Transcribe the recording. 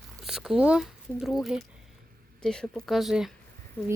Скло друге, те, що показує.